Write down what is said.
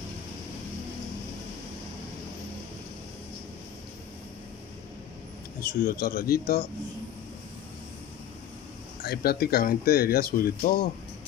Subió otra rayita. Ahí prácticamente debería subir todo.